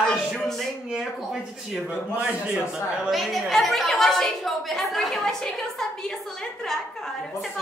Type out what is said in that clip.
A Ju nem é competitiva, imagina. Ela nem é. É porque eu achei que eu sabia soletrar, cara. Você